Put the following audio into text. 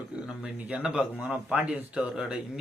நம்ம இன்னைக்கு என்ன பார்க்க போறோம், பாண்டியன் ஸ்டோரோட.